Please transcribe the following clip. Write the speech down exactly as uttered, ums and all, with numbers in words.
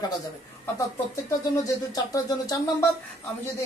কাটা যাবে। অর্থাৎ প্রত্যেকটার জন্য যেহেতু চারটার জন্য চার নাম্বার, আমি যদি।